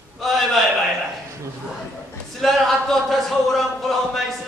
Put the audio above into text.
Vay vay vay vay. Sizlar hatto tasavvur ham qila olmaysizlar.